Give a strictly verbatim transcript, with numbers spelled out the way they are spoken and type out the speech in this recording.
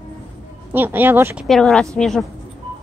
Не, я ложки первый раз вижу.